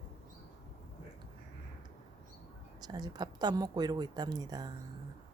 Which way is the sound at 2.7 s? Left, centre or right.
Centre.